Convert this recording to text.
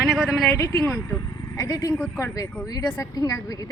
ಮನೆಗೆ ಹೋದ ಮೇಲೆ ಎಡಿಟಿಂಗ್ ಉಂಟು, ಎಡಿಟಿಂಗ್ ಕೂತ್ಕೊಳ್ಬೇಕು, ವೀಡಿಯೋ ಸೆಟ್ಟಿಂಗ್ ಆಗಬೇಕು.